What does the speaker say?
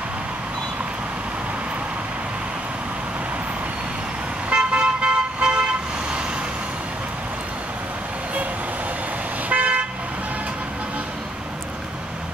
(no speech)